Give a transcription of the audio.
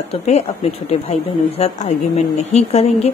बातों पे अपने छोटे भाई बहनों के साथ आर्ग्यूमेंट नहीं करेंगे।